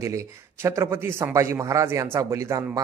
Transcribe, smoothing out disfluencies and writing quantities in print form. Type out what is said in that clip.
दिले. छत्रपती संभाजी महाराज यांचा बलिदान.